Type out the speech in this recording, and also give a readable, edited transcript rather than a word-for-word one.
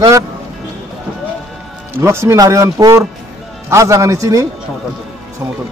Lakshmi Narayanpur, a jagani chini Somotol.